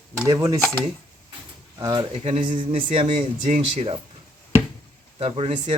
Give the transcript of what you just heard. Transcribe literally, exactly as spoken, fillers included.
লেবু নিছি, আর এখানে নিছি আমি জিঙ্ক সিরাপ, তারপরে নিছি।